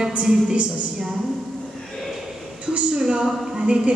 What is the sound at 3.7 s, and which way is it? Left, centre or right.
Speech, right.